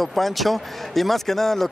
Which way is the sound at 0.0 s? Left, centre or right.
Centre.